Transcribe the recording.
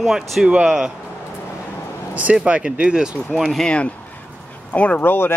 I want to see if I can do this with one hand. I want to roll it